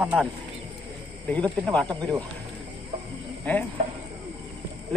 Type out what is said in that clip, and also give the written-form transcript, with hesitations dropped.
വന്നാൽ ദൈവത്തിന്റെ വാട്ടം വരുവാ.